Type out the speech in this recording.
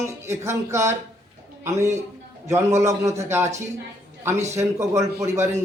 এখানকার আমি জন্মলগ্ন থেকে আছি। আমি সেনকো গোল্ড পরিবারের।